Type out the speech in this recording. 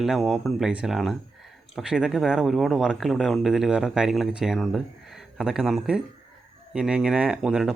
എല്ലാം ഓപ്പൺ പ്ലേസുകളാണ്. പക്ഷേ ഇതൊക്കെ വേറെ ഒരുപാട് വർക്കുകളിവിടെ ഉണ്ട്. ഇതിൽ വേറെ കാര്യങ്ങളൊക്കെ ചെയ്യാനുണ്ട്. അതൊക്കെ നമുക്ക് ഇങ്ങനെ ഒന്ന് രണ്ട്.